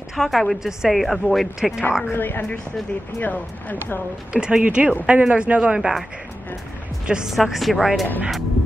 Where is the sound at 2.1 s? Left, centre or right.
Left.